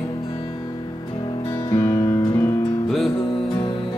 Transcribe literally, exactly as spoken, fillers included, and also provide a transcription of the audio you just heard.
Blue.